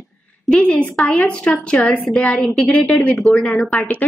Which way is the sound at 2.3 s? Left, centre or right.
Centre.